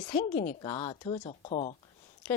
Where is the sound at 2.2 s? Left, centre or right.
Centre.